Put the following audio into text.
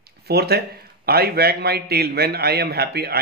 Fourth है I wag my tail when I am happy.